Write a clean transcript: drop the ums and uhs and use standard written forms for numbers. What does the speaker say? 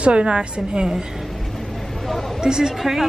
So nice in here. This is crazy.